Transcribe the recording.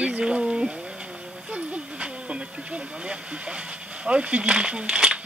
Bisous. Faut mettre les cheveux dans l'air, putain. Oh, il te fait des bisous.